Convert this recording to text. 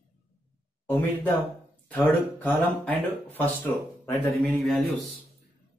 Omit the third column and first row. Write the remaining values.